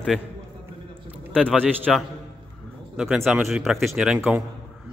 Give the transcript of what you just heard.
T20 dokręcamy, czyli praktycznie ręką.